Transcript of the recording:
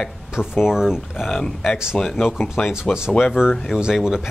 Performed excellent, no complaints whatsoever. It was able to